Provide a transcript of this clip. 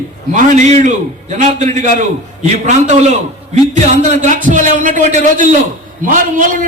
మహనీయుడు జనార్దన్ రెడ్డి గారు ఈ ప్రాంతంలో విద్య అందని ద్రాక్ష వలె ఉన్నటువంటి రోజుల్లో మారుమూల.